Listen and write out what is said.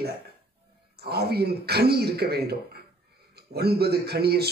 ஆவியின் கனி இருக்க வேண்டும். 9 கனியை.